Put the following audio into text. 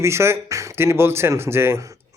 বিষয়ে তিনি বলছেন যে